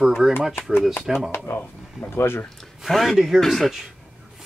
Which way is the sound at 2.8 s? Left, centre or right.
Centre.